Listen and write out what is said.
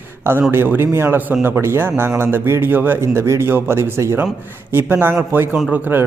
அதனுடைய உரிமையாளர் சொன்னபடியாக நாங்கள் அந்த வீடியோவை இந்த வீடியோவை பதிவு செய்கிறோம். இப்போ நாங்கள் போய்கொண்டிருக்கிற.